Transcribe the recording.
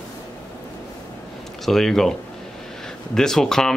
So there you go. This will calm